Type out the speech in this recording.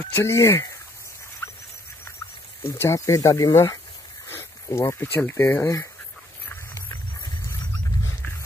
चलिए, जहाँ पे दादी माँ वहाँ पे चलते हैं।